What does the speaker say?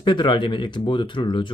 스피드를 하려면 이렇게 모드 2를 눌러주고.